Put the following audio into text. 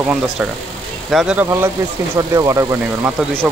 50 টাকা। যা যেটা ভালো লাগবে স্ক্রিনশট দিয়ে অর্ডার করে নেবেন, মাত্র 200।